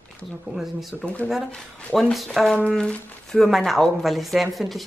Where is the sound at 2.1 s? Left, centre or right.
Centre.